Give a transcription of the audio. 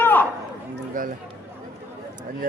Gale.